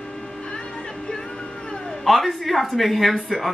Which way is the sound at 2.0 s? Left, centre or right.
Centre.